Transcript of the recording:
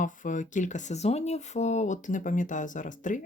Кілька сезонів, от не пам'ятаю зараз, три.